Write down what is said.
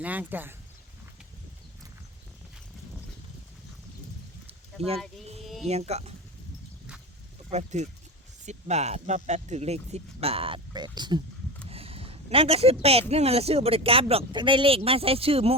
นางจ้ะ สบายดี อิหยังก็ แป๊บถืก 10 บาท บ่แป๊บถืกเลข 10 บาท เป็ด นางก็ซื้อ 81 อันละ ซื้อบ่ได้กลับดอก จักได้เลขมาใส่ซื้อมั่ว